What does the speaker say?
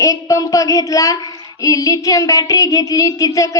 एक पंप घेतला, lithium battery घेतली, तिचं.